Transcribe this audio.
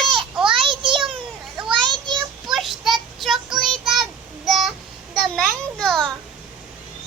Why do you push that chocolate at the mango?